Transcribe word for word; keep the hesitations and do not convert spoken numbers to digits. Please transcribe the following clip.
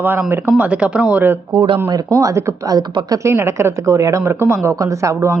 வியாபாரம் இருக்கும். அதுக்கப்புறம் ஒரு கூடம் இருக்கும். அதுக்கு அதுக்கு பக்கத்துலேயே நடக்கிறதுக்கு ஒரு இடம் இருக்கும். அங்கே உட்காந்து சாப்பிடுவாங்க.